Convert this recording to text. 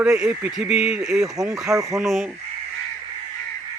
এই পৃথিৱীৰ এই সংসাৰখনো।